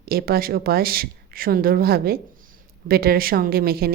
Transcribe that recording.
এপাশ ওপাশ সুন্দরভাবে বেটারের সঙ্গে মেখে।